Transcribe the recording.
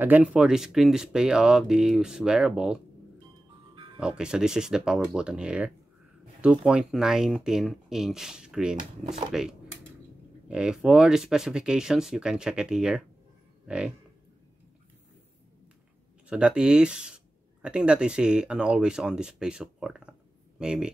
Again, for the screen display of the wearable. Okay, so this is the power button here. 2.19 inch screen display. Okay, for the specifications, you can check it here. Okay. So that is, I think that is an always on display support, maybe.